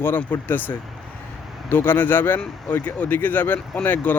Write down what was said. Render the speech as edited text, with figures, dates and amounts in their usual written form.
গরম পড়তেছে। দোকানে যাবেন, ওদিকে যাবেন, অনেক গরম।